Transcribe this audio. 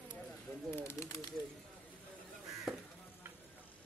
बंदे।